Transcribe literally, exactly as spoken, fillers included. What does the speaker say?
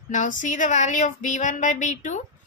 Now see the value of B one by B two.